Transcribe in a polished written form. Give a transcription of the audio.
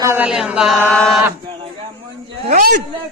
ಬೆಳಗ ಮುಂಜಾನೆ.